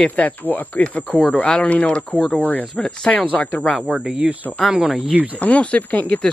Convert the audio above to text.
If that's what, if a corridor, I don't even know what a corridor is, but it sounds like the right word to use, so I'm going to use it. I'm going to see if I can't get this